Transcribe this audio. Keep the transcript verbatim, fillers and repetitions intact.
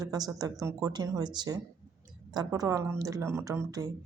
কাছে তো একদম কঠিন হয়েছে, তারপরেও আলহামদুলিল্লাহ মোটামুটি।